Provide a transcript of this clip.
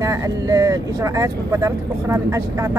الإجراءات والمبادرات الأخرى من أجل إعطاء.